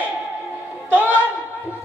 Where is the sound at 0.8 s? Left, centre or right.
Right.